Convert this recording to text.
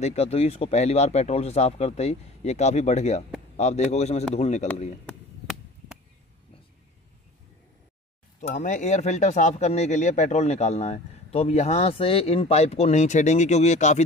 दिक्कत हुई, इसको पहली बार पेट्रोल से साफ़ करते ही ये काफ़ी बढ़ गया। आप देखोगे इसमें से धूल निकल रही है। तो हमें एयर फिल्टर साफ़ करने के लिए पेट्रोल निकालना है। तो अब यहाँ से इन पाइप को नहीं छेड़ेंगे क्योंकि ये काफ़ी